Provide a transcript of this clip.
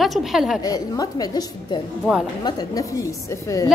بحال هكا. ال mat ما عندناش في الدار. Voilà. ال mat عندنا في ال lisse في.